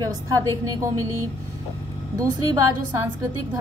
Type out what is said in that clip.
व्यवस्था देखने को मिली। दूसरी बात, जो सांस्कृतिक।